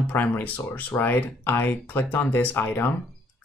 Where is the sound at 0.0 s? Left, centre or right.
Left.